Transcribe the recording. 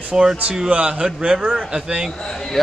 Forward to Hood River, I think.